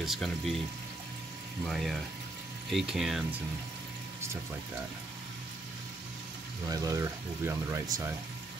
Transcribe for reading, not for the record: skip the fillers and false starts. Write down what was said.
It's going to be my ACANs and stuff like that. My leather will be on the right side.